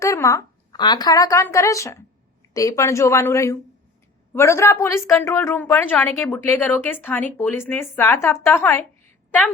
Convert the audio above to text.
ચક્કરમાં આંખ આડા કાન કરે છે તે પણ જોવાનું રહ્યું. વડોદરા police control room પણ જાણે કે બુટલેગરો કે સ્થાનિક પોલીસને સાથ આપતા હોય તેમ.